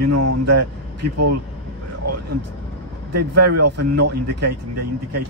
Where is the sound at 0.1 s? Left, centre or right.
Right.